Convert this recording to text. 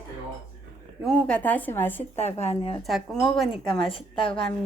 용우가 다시 맛있다고 하네요. 자꾸 먹으니까 맛있다고 합니다.